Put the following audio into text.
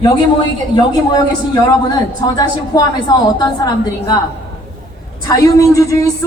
여기 모여 계신 여러분은 저 자신 포함해서 어떤 사람들인가? 자유민주주의.